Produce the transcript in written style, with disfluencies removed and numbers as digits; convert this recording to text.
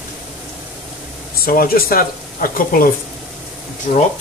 So I'll just add a couple of drops.